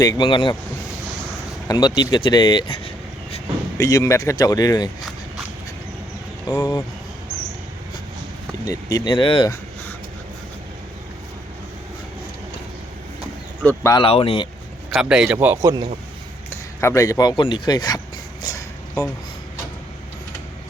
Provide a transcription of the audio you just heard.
บรกเบิ่งก่อนครับ คันบ่ติดก็จะได้ ไปยืมแบตเขาเจ้าเด้อเดี๋ยวนี้ โอ้ ติดนี่ติดนี่เด้อ รถปลาเหลานี่ขับได้เฉพาะคนนะครับ ขับได้เฉพาะคนที่เคยขับ โอ้